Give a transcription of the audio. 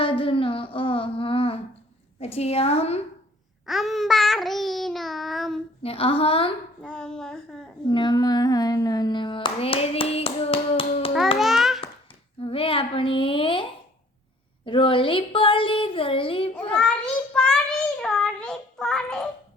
અધનો અ, હા. પછી અમ. અંબારીનમ. ને અહમ. નમઃ. નમઃ નમઃ. Very good. હવે? હવે આપણે રોલી પોલી રોલી. Rory પોરી Rory પોરી.